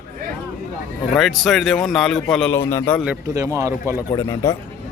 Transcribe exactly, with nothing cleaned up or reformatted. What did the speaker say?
Right side ఏమో నాలుగు పాలలో ఉందంట, లెఫ్ట్ దేమో ఆరు పాల కూడానంట.